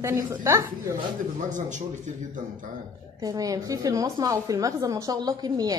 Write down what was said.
تاني تحت. في أنا عندي بالمخزن شغل كتير جدا متعان. تمام، في المصنع وفي المخزن ما شاء الله كميات.